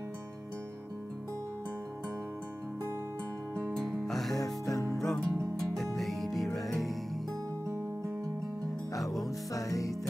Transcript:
I have done wrong that may be right. I won't fight.